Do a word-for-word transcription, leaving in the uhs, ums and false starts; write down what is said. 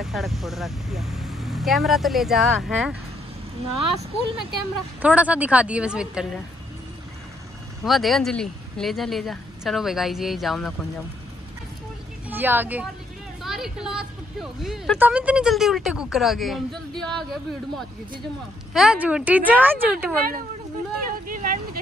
सड़क फोड़ रखी है। कैमरा तो ले जा हैं ना स्कूल में कैमरा थोड़ा सा दिखा दिए बस भीतर से। वह दे अंजलि, ले जा ले जा। चलो भाई गाइस यही जाऊँ मैं, कौन जाऊँ ये आगे। सारी क्लास पुट्ठी होगी। फिर तुम इतनी जल्दी उल्टे कुकर आ गए। हम जल्दी आ गए, भीड़ मच गई थी जमा। है झूठी, जमा झूठ बोल।